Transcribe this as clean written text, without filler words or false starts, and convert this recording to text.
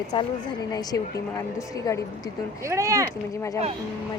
चालूच झाली नाही. शेवटी मग आम्ही दुसरी गाडी तिथून घेतली. म्हणजे माझ्या.